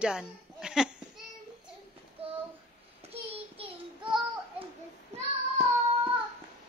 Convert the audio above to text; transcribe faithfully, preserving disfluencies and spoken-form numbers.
Dyan. Go. He can go in the snow.